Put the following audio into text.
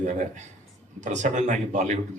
ಇದ್ದಾರೆ. ಒಂಥರ ಸಡನ್ ಆಗಿ ಬಾಲಿವುಡ್.